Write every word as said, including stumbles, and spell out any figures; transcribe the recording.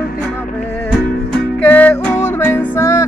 Última vez que un mensaje.